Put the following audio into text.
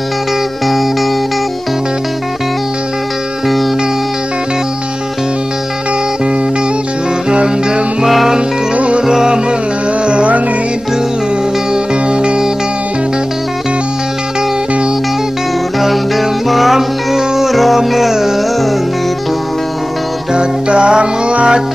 Surang demam kurang mengidu, kurang demam kurang mengidu, datanglah.